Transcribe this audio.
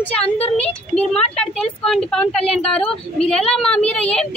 అందరినీ మీరు మాట్లాడి తెలుసుకోండి పవన్ కళ్యాణ్ గారు. మీరు ఎలా మా మీద ఏం